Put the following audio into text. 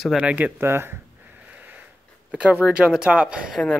So that I get the coverage on the top, and then